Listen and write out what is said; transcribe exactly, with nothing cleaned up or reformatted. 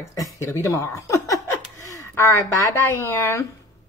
It'll be tomorrow. All right, bye, Diane.